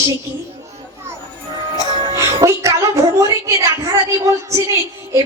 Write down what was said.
সে কি? ওই কালো ভ্রমরীকে রাধারানী বলছেন,